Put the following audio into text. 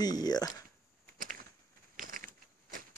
Yeah.